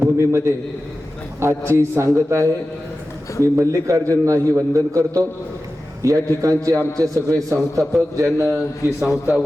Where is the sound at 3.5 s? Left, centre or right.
Right.